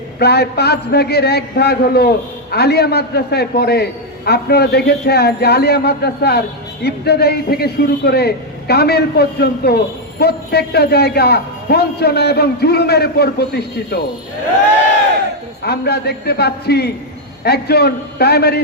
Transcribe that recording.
প্রায় 5 ভাগের 1 ভাগ হলো আলিয়া মাদ্রাসায় পড়ে। আপনারা দেখেছেন যে আলিয়া মাদ্রাসার ইবতেদায়ী থেকে শুরু করে কামেল পর্যন্ত প্রত্যেকটা জায়গা বঞ্চনা এবং জুলুমের উপর প্রতিষ্ঠিত। আমরা দেখতে পাচ্ছি একজন প্রাইমারি।